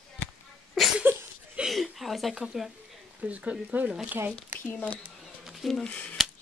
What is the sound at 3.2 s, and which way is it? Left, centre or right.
Speech, right.